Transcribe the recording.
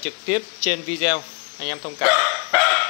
Trực tiếp trên video, anh em thông cảm.